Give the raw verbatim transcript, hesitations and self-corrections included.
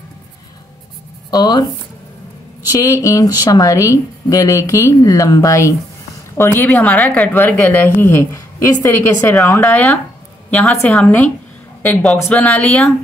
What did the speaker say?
और छः इंच हमारी गले की लंबाई, और ये भी हमारा कटवर्क गला ही है। इस तरीके से राउंड आया। यहाँ से हमने एक बॉक्स बना लिया।